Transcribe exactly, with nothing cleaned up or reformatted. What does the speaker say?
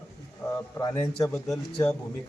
अ, प्राण्यांच्याबद्दलच्या भूमिका.